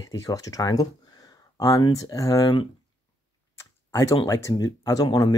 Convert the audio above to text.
equilateral triangle. And I don't like to move, I don't want to